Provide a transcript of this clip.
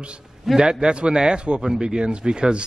That's when the ass whooping begins, because